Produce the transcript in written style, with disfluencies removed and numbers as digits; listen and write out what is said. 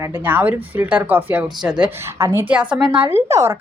ഞാൻ ഒരു ഫിൽട്ടർ കോഫിയാണ് കുടിച്ചത്. അനിയത്തി ആ സമയം നല്ല ഉറക്കം.